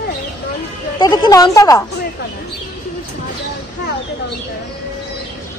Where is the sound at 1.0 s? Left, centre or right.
Centre.